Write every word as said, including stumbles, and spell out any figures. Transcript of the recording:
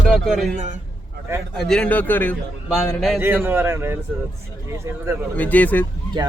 വാക്ക് പറയൂ അജയ്, രണ്ടു വാക്ക് പറയൂ. ബാനറുടെ എന്ന് പറയണ്ടേ? വിജയ്. സേതു.